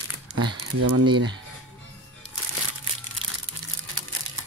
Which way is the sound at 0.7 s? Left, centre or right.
Right.